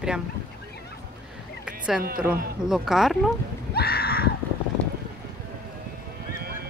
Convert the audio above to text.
Прям к центру Локарно.